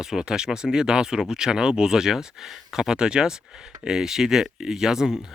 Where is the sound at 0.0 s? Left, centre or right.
Centre.